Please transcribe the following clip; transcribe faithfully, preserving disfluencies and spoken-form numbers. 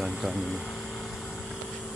Jalan-jalan ini.